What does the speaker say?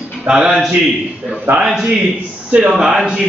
打蛋器，这种打蛋器。